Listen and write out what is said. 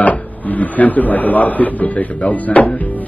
You'd be tempted, like a lot of people, to take a belt sander.